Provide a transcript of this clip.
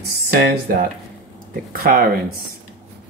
Sense that the currents.